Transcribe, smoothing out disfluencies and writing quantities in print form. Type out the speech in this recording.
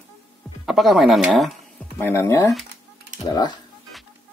Apakah mainannya? Mainannya adalah